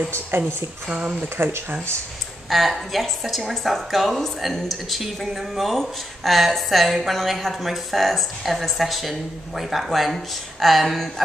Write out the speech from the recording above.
Anything from the Coachhouse? Yes, setting myself goals and achieving them more. So when I had my first ever session way back when, I